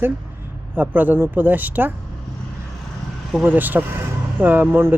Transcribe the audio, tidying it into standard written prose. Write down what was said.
প্রধান উপদেষ্টা মণ্ডলী।